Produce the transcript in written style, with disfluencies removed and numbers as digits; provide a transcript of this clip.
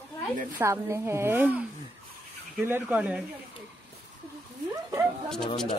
सामने है। विलेन कौन है?